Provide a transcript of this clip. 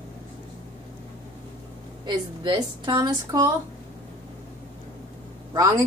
Is this Thomas Cole? Wrong.